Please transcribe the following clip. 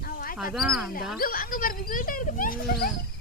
அதான் அந்த. அங்க பாருங்க, கியூட்டா இருக்குது.